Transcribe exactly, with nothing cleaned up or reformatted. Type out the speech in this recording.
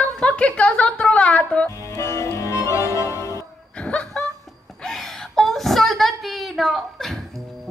Un po' che cosa ho trovato! Un soldatino!